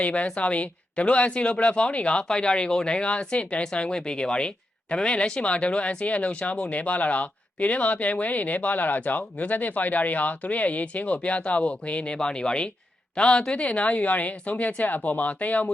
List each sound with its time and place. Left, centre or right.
0.0 s speech: left